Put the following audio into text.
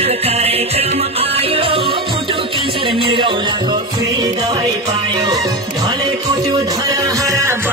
कार्यक्रम आयो, मुटु क्यान्सर मृगौलाको फ्री दवाई पायो, ढलेको त्यो धरहरा।